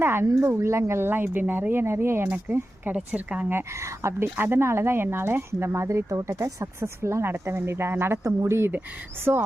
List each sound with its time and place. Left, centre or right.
0.0 s a woman's voice: right; by 3.4 s centre
3.5 s a woman's voice: right